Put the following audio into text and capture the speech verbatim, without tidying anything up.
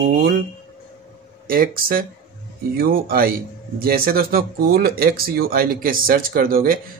Cool x you आई। जैसे दोस्तों cool x you आई लिख के सर्च कर दोगे।